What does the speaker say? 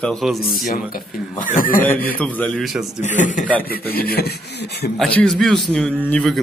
Колхозную Съемка фильма. Это, да, в YouTube залью сейчас, типа, как это меня. А через биос не выгодно.